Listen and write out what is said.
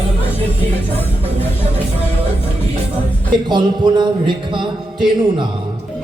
কল্পনার রেখা টেনো না।